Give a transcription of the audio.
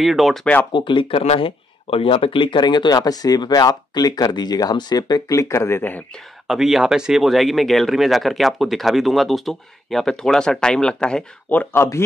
Dots पे आपको click करना है और यहाँ पे क्लिक करेंगे तो यहाँ पे सेव पे आप क्लिक कर दीजिएगा। हम सेव पे क्लिक कर देते हैं। अभी यहाँ पे सेव हो जाएगी। मैं गैलरी में जाकर के आपको दिखा भी दूंगा दोस्तों। यहाँ पे थोड़ा सा टाइम लगता है। और अभी